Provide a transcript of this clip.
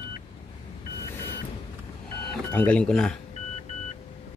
Tanggalin ko na.